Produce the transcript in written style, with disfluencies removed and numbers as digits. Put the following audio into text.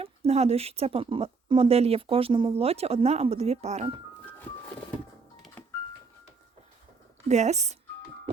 Нагадую, що ця модель є в кожному в лоті одна або дві пари. Guess.